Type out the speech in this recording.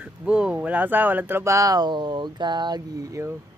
Boom, wala asawa, walang trabaho. Gagi, yo.